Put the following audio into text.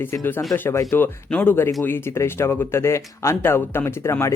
ಸಂತೋಷವಾಯಿತು. ನೋಡುಗರಿಗೂ ಈ ಚಿತ್ರ ಇಷ್ಟವಾಗುತ್ತದೆ ಅಂತ ಉತ್ತಮ ಚಿತ್ರ.